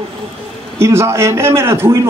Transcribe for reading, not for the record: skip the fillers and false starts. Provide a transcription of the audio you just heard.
Inza em em in a thu in.